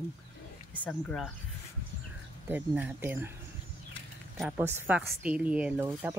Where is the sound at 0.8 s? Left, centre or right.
Centre.